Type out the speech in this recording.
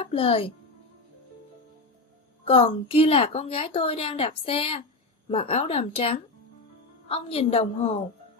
Lời. Còn kia là con gái tôi đang đạp xe, mặc áo đầm trắng. Ông nhìn đồng hồ.